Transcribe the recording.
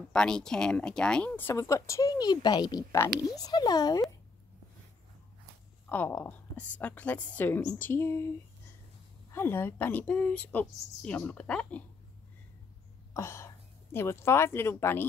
Bunny cam again. So we've got two new baby bunnies. Hello. Oh, let's zoom into you. Hello, bunny boos. Oh, you don't look at that. Oh, there were five little bunnies.